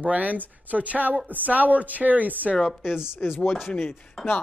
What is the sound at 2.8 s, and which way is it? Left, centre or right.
Speech, centre.